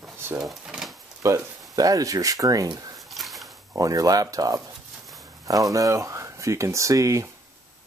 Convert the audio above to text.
So, but that is your screen on your laptop. I don't know if you can see.